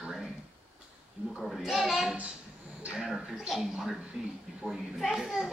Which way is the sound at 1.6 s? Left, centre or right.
Centre.